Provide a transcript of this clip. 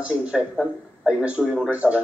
Se infectan. Hay un estudio en un restaurante.